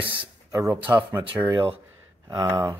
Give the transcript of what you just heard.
A real tough material.